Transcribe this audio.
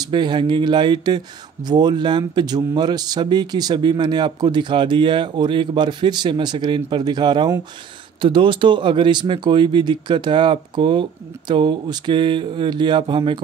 पे hanging light, wall lamp, झूमर सभी की सभी मैंने आपको दिखा दी है और एक बार फिर से मैं स्क्रीन पर दिखा रहा हूँ। तो दोस्तों अगर इसमें कोई भी दिक्कत है आपको तो उसके लिए आप हमें।